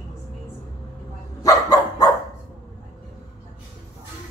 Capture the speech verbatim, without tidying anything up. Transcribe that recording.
Was amazing. If I would have taken steps forward, I could have touched his body.